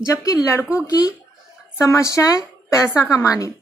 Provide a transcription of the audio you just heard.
जबकि लड़कों की समस्याएं पैसा कमाने।